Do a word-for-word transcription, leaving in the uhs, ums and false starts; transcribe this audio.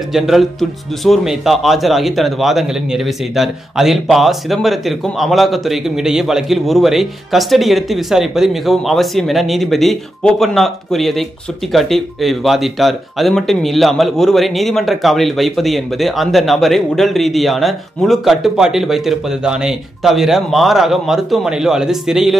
General Tushar Mehta ஆஜராகி தனது வாதங்களை நிறைவு செய்தார். அதில் ப சிதம்பரத்திற்கும் அமலாக்கத்துறைக்கும் இடையே வழக்கில் ஒருவரை கஸ்டடி எடுத்து விசாரிப்பது மிகவும் அவசியம் என நீதிபதி போபண்ணா கூறியதை சுட்டிக்காட்டி வாதிட்டார். அது மட்டும் இல்லாமல் ஒருவரை நீதிமன்ற காவலில் வைப்பது என்பது அந்த நபரை உடல் ரீதியான முழு கட்டுப்பாட்டில் வைத்திருப்பதுதானே தவிர மாறாக மருத்துவமனையிலோ அல்லது சிறையிலோ